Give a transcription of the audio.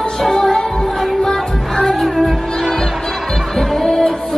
Cho em ánh mắt anh.